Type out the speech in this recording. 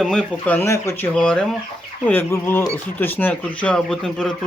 Ми поки не кочегаримо. Ну, якби було суточне курча або температура.